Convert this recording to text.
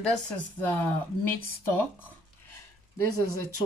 This is the meat stock. This is a